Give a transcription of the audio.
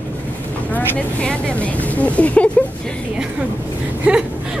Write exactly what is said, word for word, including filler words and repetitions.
During this pandemic. Should be.